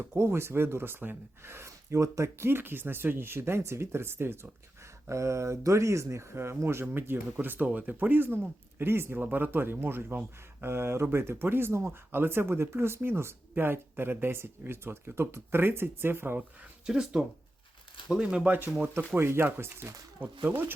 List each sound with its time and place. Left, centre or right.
0.1 s speech: right
16.4 s speech: centre; by 20.7 s right